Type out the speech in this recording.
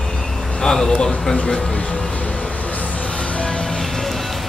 هذا الوضع ال cringe.